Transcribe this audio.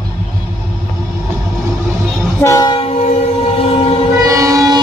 (no speech)